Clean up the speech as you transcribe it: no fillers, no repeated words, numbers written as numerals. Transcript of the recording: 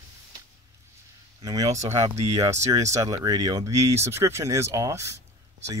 And then we also have the Sirius satellite radio. The subscription is off, so you